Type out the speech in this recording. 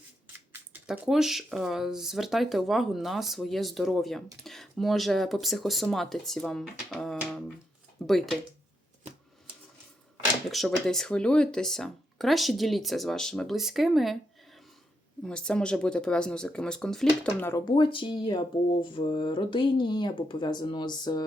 Також звертайте увагу на своє здоров'я. Може по психосоматиці вам бити. Якщо ви десь хвилюєтеся, краще діліться з вашими близькими. Ось це може бути пов'язано з якимось конфліктом на роботі, або в родині, або пов'язано з